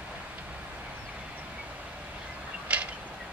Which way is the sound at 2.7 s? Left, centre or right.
Right.